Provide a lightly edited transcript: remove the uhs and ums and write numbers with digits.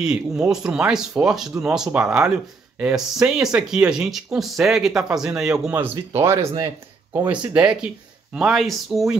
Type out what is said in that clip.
O monstro mais forte do nosso baralho. Sem esse aqui a gente consegue estar fazendo aí algumas vitórias, né, com esse deck, mas o